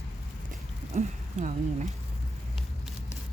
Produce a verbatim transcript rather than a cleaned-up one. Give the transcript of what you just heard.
เหงางี้ไหม